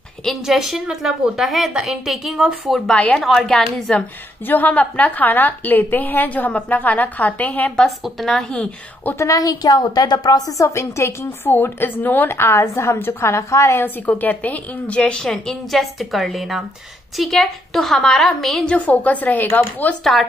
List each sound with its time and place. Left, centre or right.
0.2 s a woman's voice: centre
2.9 s a woman's voice: centre
4.5 s a woman's voice: left
8.0 s a woman's voice: centre
9.2 s a woman's voice: left
10.7 s speech: left
13.8 s a woman's voice: left; by 18.8 s centre
18.8 s a woman's voice: left
20.0 s a woman's voice: centre